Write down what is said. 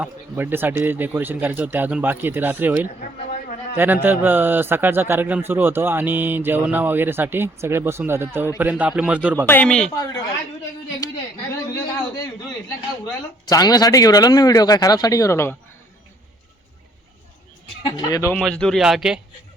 बर्थडेसाठी decoration करायचं होतं, ते अजून बाकी आहे, ते रात्री होईल. त्यानंतर सकाळचा कार्यक्रम सुरू होतो आणि जेवणा वगैरेसाठी सगळे बसून जातात. तोपर्यंत आपले मजदूर बघा. मी चांगल्यासाठी घेऊन राहिलो ना मी व्हिडिओ, काय खराबसाठी घेऊन राहिलो का? ये दो मजदूर यहाँ के.